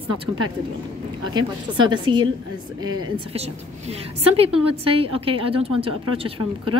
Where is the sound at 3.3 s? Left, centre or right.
Right.